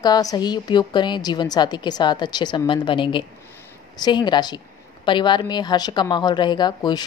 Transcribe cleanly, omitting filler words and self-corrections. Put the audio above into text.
का सही उपयोग करें। जीवन साथी के साथ अच्छे संबंध बनेंगे। सिंह राशि, परिवार में हर्ष का माहौल रहेगा। कोई